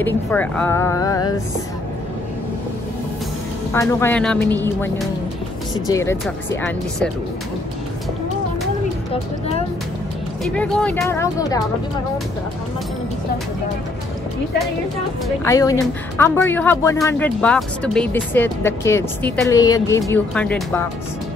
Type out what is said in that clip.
Waiting for us. Paano kaya namin iiwan yung si Jared sa si Andy sa room? No, I'm gonna be stuck with them. If you're going down, I'll go down. I'll do my own stuff. I'm not gonna be stuck with them. You said it yourself. Ayaw niya. Amber, you have $100 to babysit the kids. Tita Leah gave you $100.